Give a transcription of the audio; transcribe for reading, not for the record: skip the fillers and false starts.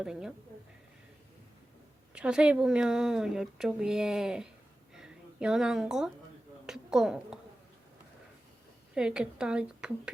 거든요. 자세히 보면 이쪽 위에 연한 거, 두꺼운 거 이렇게 딱 부피.